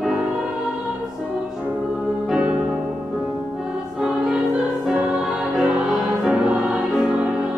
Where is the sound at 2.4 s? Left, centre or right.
Centre.